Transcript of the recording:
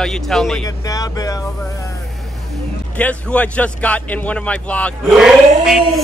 You tell me. Pulling a nabbit out of a hat. Guess who I just got in one of my vlogs? No!